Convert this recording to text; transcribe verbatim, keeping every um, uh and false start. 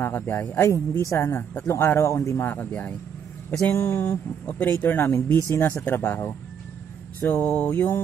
Makakabiyahe. Ay, hindi sana. Tatlong araw ako hindi makakabiyahe. Kasi yung operator namin busy na sa trabaho. So, yung